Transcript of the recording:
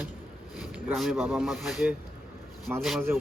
গ্রামে বাবা মা থাকে, মাঝে মাঝে।